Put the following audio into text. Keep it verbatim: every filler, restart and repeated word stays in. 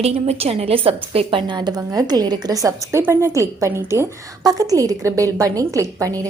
நம்ம சேனலை சப்ஸ்கிரைப் பண்ணாதவங்க கீழே இருக்கிற சப்ஸ்கிரைப் பண்ண கிளிக் பண்ணிவிட்டு பக்கத்தில் இருக்கிற பெல் பட்டனையும் கிளிக் பண்ணிடுங்க.